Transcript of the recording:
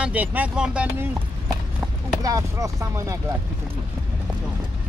Szándék megvan bennünk, ugrásra, aztán majd meglátjuk, hogy mit sikerül.